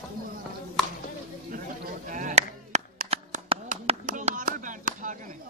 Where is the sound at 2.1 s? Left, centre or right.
Right.